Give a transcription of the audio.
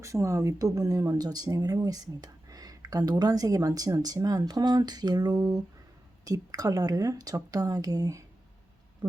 복숭아 윗부분을 먼저 진행을 해보겠습니다. 약간 노란색이 많진 않지만 permanent yellow deep color를 적당하게.